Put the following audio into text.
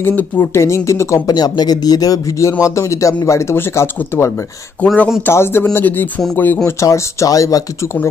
কিন্তু পুরো ট্রেনিং কিন্তু কোম্পানি আপনাকে দিয়ে দেবে ভিডিওর মাধ্যমে, যেটা আপনি বাড়িতে বসে কাজ করতে পারবেন। কোনো রকম চার্জ দেবেন না। যদি ফোন করে কোনো চার্জ চায় বা কিছু কোনো।